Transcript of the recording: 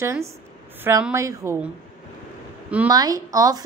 From my home. My office.